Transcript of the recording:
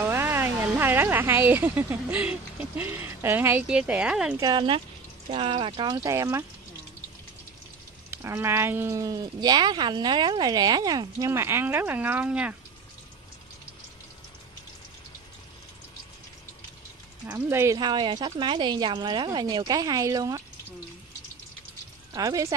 Á, nhìn thôi rất là hay. Thường hay chia sẻ lên kênh á cho bà con xem á. Mà giá thành nó rất là rẻ nha, nhưng mà ăn rất là ngon nha. Không đi thôi, xách máy đi vòng là rất là nhiều cái hay luôn á. Ở phía sau.